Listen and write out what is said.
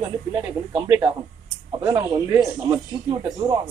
வந்து பின்னாடி வந்து கம்ப்ளீட் ஆகணும். அப்பதான் நமக்கு வந்து நம்ம தூக்கி விட்ட தூரம்.